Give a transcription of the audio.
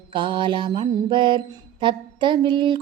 காலமன்பர் தத்தமில்.